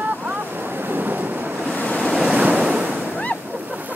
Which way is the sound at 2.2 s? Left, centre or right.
Right.